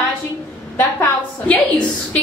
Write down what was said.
Da calça. E é isso. O que